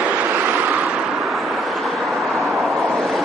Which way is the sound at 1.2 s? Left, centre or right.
Centre.